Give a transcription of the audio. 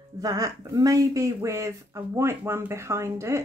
That, but maybe with a white one behind it.